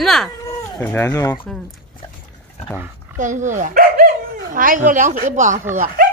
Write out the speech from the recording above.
呢。挺甜是吗？嗯。真是的，还一锅凉水不敢喝。